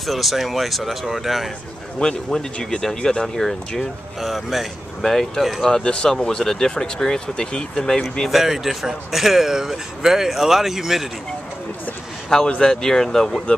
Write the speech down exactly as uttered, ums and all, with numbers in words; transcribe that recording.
Feel the same way, so that's why we're down here. When when did you get down? You got down here in June? Uh, May. May? Yeah. Uh, this summer, was it a different experience with the heat than maybe being back? Very different. Very, a lot of humidity. How was that during the the